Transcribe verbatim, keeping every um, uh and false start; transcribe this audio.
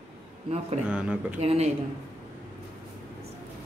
Nokure. Ah, nokure. Yangana ida.